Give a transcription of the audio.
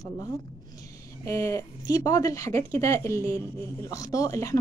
لها. في بعض الحاجات كده اللي الأخطاء اللي إحنا.